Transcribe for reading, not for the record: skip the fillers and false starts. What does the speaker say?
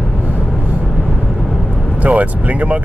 So, jetzt blinken wir.